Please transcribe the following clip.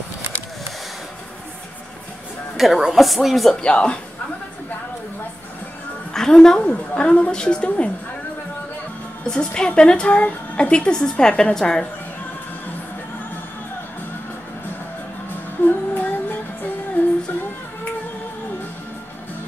Gotta roll my sleeves up, y'all. I don't know. I don't know what she's doing. Is this Pat Benatar? I think this is Pat Benatar.